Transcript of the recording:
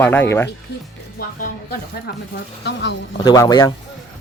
วางได้อีกไหม คือวางกองไว้ก่อนเดี๋ยวค่อยพับมันเพราะต้องเอา เอาเธอวางไปยัง